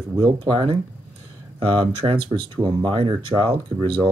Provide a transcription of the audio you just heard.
Will planning. Transfers to a minor child could result